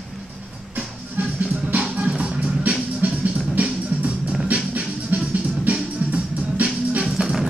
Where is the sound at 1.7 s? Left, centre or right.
Right.